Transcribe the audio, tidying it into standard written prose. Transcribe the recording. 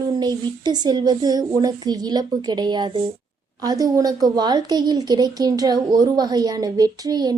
உன்னை விட்டு செல்வது உனக்கு இழப்பு கிடையாது. அது உனக்கு வாழ்க்கையில் கிடைக்கின்ற ஒரு வகையான வெற்றி.